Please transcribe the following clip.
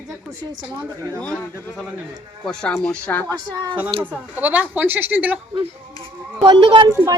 খুশি হয়েছে। কষা মশা। ও বাবা, 50 দিল। বন্ধুগণ।